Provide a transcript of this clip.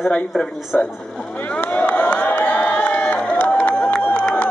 Hrají první set.